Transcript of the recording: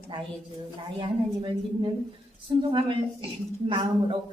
나의 주 나의 하나님을 믿는 순종함을 마음으로.